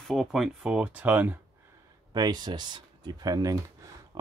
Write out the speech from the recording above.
4.4 ton basis, depending